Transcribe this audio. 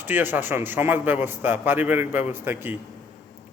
রাষ্ট্রীয় শাসন, সমাজ ব্যবস্থা, পারিবারিক ব্যবস্থা কি?